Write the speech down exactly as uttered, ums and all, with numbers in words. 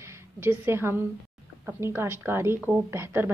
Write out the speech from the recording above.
जिससे हम अपनी काश्तकारी को बेहतर।